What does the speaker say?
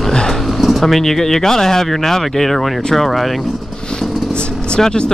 I mean, you gotta have your navigator when you're trail riding. It's not just the